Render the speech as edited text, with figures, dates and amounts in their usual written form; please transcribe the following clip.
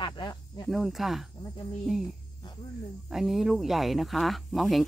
ตัดแล้วเนี่ย นู่นค่ะ เดี๋ยวมันจะมี นี่ อีกรุ่นหนึ่ง อันนี้ลูกใหญ่นะคะ มองเห็น